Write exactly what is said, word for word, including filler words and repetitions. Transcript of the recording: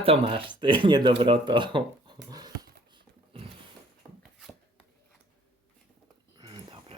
To masz, ty niedobroto. Dobra.